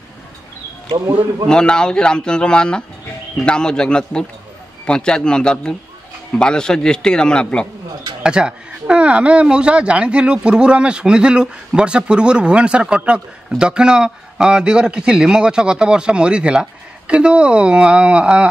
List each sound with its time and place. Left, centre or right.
1.5 s a man's voice: centre
8.2 s speech: centre